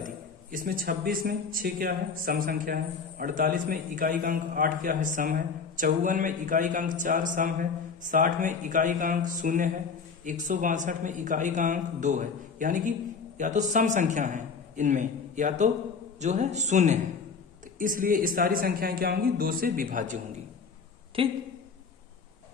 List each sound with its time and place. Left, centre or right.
0.0 s a man's voice: right